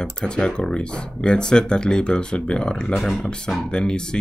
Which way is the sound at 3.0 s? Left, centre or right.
Centre.